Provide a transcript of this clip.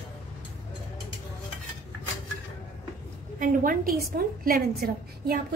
And 1 teaspoon lemon syrup. ये आपको